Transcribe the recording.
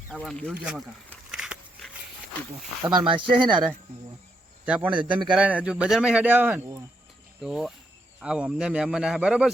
આમ દેવ જમા કા તમારા માસી છે ને? અરે ચા પાણી તમે કરાય, હજુ બજારમાં હેડે આવો ને તો આવો અમને મહેમાન આવે, બરોબર.